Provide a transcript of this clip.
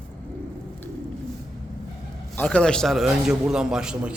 Arkadaşlar, önce buradan başlamak.